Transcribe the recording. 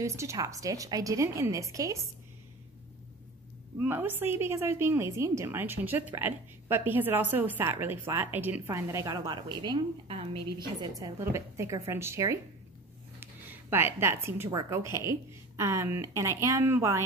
Choose to topstitch. I didn't in this case, mostly because I was being lazy and didn't want to change the thread, but because it also sat really flat, I didn't find that I got a lot of waving, maybe because it's a little bit thicker French terry, but that seemed to work okay. And I am, while I